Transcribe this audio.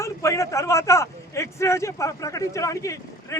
పోయిన తర్వాత ఎక్స్రే ప్రకటించడానికి.